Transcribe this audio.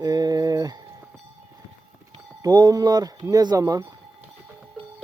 Doğumlar ne zaman?